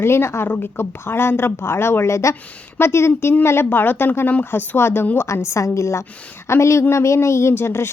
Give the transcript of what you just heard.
ಕರುಳಿನ ಆರೋಗ್ಯಕ್ಕೆ ಭಾಳ ಅಂದ್ರೆ ಭಾಳ ಒಳ್ಳೇದು. ಮತ್ತು ಇದನ್ನು ತಿಂದಮೇಲೆ ಭಾಳ ತನಕ ನಮ್ಗೆ ಹಸಿವಾದಂಗೂ ಅನ್ಸಂಗಿಲ್ಲ. ಆಮೇಲೆ ಈಗ ನಾವೇನು ಈಗಿನ ಜನ್ರೇಷನ್.